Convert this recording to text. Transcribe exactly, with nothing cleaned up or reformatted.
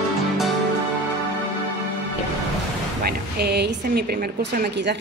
Bueno, eh, hice mi primer curso de maquillaje.